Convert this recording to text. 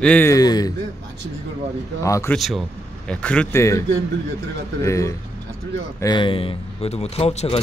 예. 근데 마침 이걸 하니까 아, 그렇죠. 예, 그럴 때 힘들게 힘들게 들어갔더라도 예. 잘 뚫려갖고. 예. 그래도 뭐 타업체가.